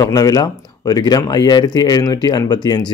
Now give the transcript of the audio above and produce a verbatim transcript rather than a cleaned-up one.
സ്വർണ്ണവില ഒരു ഗ്രാം അയ്യായിരത്തി എഴുന്നൂറ്റി അൻപത്തിയഞ്ച്.